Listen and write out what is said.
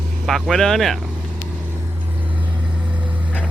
ปักไว้แล้วเนี่ย